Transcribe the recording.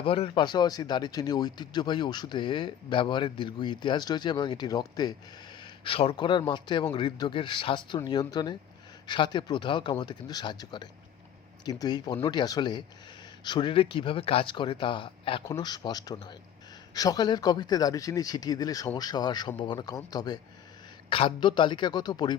ব্যবহারের পাশাপাশি দারুচিনি ঐতিহ্যবাহী ওষুধে ব্যবহারের দীর্ঘ ইতিহাস রয়েছে এবং এটি রক্তে শর্করার মাত্রা এবং হৃদরোগের স্বাস্থ্য নিয়ন্ত্রণে সাথে প্রদাহ কমাতে কিন্তু সাহায্য করে। কিন্তু এই পণ্যটি আসলে শরীরে কিভাবে কাজ করে তা এখনও স্পষ্ট নয়। সকালের কফিতে দারুচিনি ছিটিয়ে দিলে সমস্যা হওয়ার সম্ভাবনা কম, তবে খাদ্য তালিকাগত।